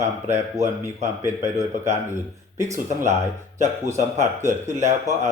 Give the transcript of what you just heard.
ความแปรปรวน มีความเป็นไปโดยประการอื่น ภิกษุทั้งหลาย จักขุสัมผัสเกิดขึ้นแล้วเพราะอา